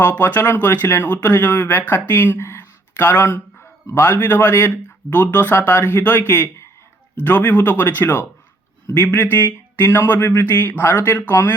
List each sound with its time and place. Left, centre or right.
0.0 s a man's voice: left